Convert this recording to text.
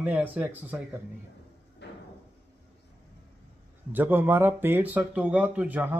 हमने ऐसे एक्सरसाइज करनी है। जब हमारा पेट सख्त होगा तो जहां